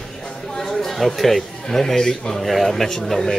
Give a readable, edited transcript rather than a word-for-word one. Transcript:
Okay, Nomade, yeah, I mentioned Nomade.